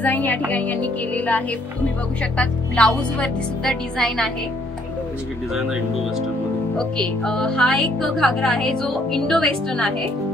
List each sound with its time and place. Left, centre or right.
0.0 s music: left
2.3 s speech: centre
6.8 s speech: centre